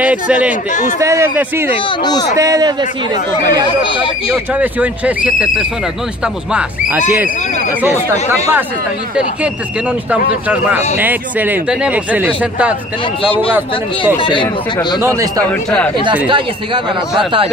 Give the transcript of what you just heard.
Excelente. Ustedes deciden, compañeros. Y otra vez yo entré 7 personas, no necesitamos más. Así es. Somos tan capaces, tan inteligentes que no necesitamos entrar más. Excelente. Tenemos representantes, tenemos abogados, tenemos todo. Excelente. No necesitamos entrar. En las calles se ganan las batallas.